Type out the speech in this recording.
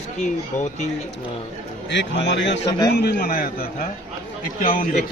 की बहुत ही एक हमारे यहाँ शगुन भी मनाया जाता था 51।